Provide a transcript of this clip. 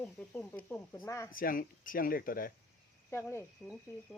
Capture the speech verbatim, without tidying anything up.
ปุ่มไปปุ่มไปปุ่มขึ้นมา เสียงเสียงเลขตัวใด เสียงเลขศูนย์สี่